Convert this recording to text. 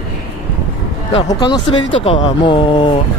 だから他の滑りとかはもう。